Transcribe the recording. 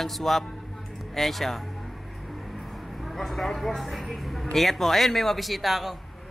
Swap. Ayan siya. Boss, salamat, boss. Ingat po. Ayun, may mabisita ako.